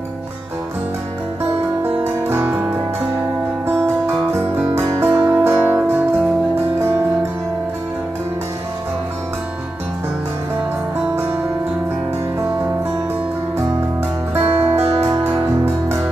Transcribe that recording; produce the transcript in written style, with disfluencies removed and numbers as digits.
(no speech)